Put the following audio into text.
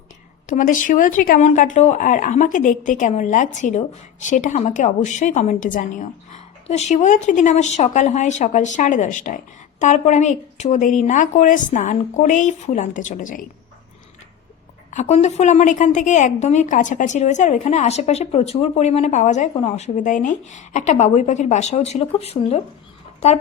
তোমাদের শিবরাত্রি কেমন কাটলো আর আমাকে দেখতে কেমন লাগছিল সেটা আমাকে অবশ্যই কমেন্টে জানিও। তো শিবরাত্রির দিন আমার সকাল হয় সকাল 10:30টায়। তারপর আমি একটুও দেরি না করে স্নান করেই ফুল আনতে চলে যাই। আকন্দ ফুল আমার এখান থেকে একদমই কাছাকাছি রয়েছে, আর ওইখানে আশেপাশে প্রচুর পরিমাণে পাওয়া যায়, কোনো অসুবিধাই নেই। একটা বাবুই পাখির বাসাও ছিল, খুব সুন্দর।